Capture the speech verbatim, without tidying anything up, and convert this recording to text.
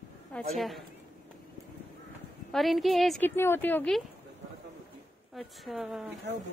अच्छा, और इनकी एज कितनी होती होगी? अच्छा।